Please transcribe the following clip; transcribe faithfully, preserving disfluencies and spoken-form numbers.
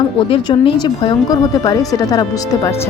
ওদের জন্যেই যে ভয়ঙ্কর হতে পারে সেটা তারা বুঝতে পারছে।